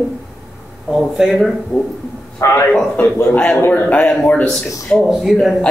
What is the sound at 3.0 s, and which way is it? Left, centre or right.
A man's voice, left.